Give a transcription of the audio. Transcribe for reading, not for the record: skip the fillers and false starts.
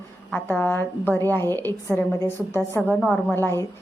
आता बरे आहे. एक्सरेमध्ये सुद्धा सगळं नॉर्मल आहे.